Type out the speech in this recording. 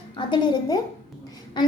அதிலிருந்து.